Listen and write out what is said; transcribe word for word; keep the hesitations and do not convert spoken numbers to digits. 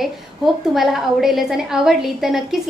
Hope तुम्हाला आवडेलच आणि आवडली तर नक्कीच.